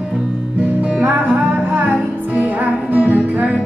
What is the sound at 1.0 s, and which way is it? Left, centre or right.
Music, right.